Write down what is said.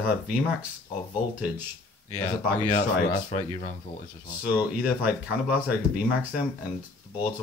I had VMAX or Voltage as a backup stride. That's right, you ran Voltage as well. So either if I had Counterblast, I could VMAX them, and the boards